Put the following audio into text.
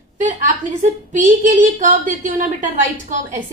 फिर आपने जैसे P के लिए कर्व देते हो ना बेटा, राइट कर्व ऐसे।